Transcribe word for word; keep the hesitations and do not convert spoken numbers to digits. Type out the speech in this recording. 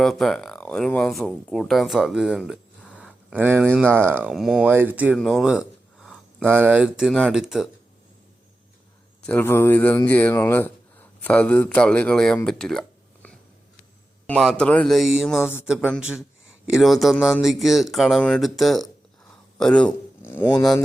ഒരു മാസം കൂട്ടാൻ സാധ്യതയുണ്ട്. അങ്ങനെയാണെങ്കിൽ മൂവായിരത്തി എണ്ണൂറ് നാലായിരത്തിനടുത്ത് ചിലപ്പോൾ വിതരണം ചെയ്യാനുള്ള സാധ്യത തള്ളിക്കളയാൻ പറ്റില്ല. മാത്രമല്ല, ഈ മാസത്തെ പെൻഷൻ ഇരുപത്തൊന്നാം തീയതിക്ക് കടമെടുത്ത് ഒരു മൂന്നാം.